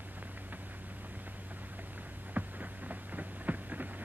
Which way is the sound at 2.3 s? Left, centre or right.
Right.